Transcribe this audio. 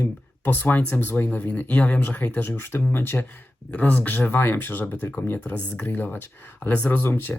Posłańcem złej nowiny. I ja wiem, że hejterzy już w tym momencie rozgrzewają się, żeby tylko mnie teraz zgrillować. Ale zrozumcie,